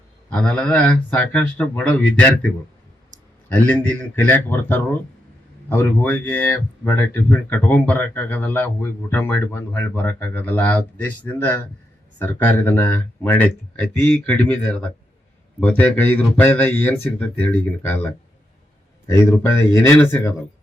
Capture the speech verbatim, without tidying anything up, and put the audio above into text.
ಅದಲ್ಲದ ಸಾಕಷ್ಟು ಬಡ ವಿದ್ಯಾರ್ಥಿಗಳು ಅಲ್ಲಿಂದ ಇಲ್ಲಿಂದ ಕಲಿಯಾಕ ಬರ್ತಾರೋ, ಅವ್ರಿಗೆ ಹೋಗಿ ಬೇಡ ಟಿಫಿನ್ ಕಟ್ಕೊಂಡ್ ಬರೋಕ್ಕಾಗೋದಿಲ್ಲ, ಹೋಗಿ ಊಟ ಮಾಡಿ ಬಂದು ಹೊಳ್ಳಿ ಬರೋಕ್ಕಾಗೋದಿಲ್ಲ. ಆ ಉದ್ದೇಶದಿಂದ ಸರ್ಕಾರ ಇದನ್ನ ಮಾಡೈತಿ. ಅತಿ ಕಡಿಮೆ ದರದಾಗ, ಬಹುತೇಕ ಐದು ರೂಪಾಯಿದಾಗ ಏನು ಸಿಗ್ತೈತಿ ಹೇಳಿ? ಈಗಿನ ಕಾಲದಾಗ ಐದು ರೂಪಾಯಿದಾಗ ಏನೇನು ಸಿಗೋದಲ್ಲ.